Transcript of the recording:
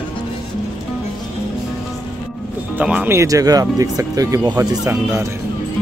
तो तमाम ये जगह आप देख सकते हो कि बहुत ही शानदार है।